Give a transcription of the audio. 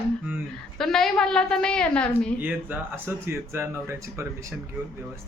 तो नाही म्हणला तर नाही येणार मी. येत जा, असंच येत जा, नवऱ्याची परमिशन घेऊन व्यवस्थित.